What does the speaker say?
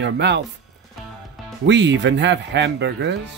Your mouth. We even have hamburgers.